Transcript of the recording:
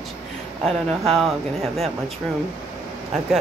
I don't know how I'm going to have that much room. I've got